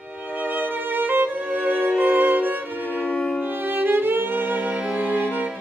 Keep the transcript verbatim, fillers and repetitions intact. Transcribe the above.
(no speech)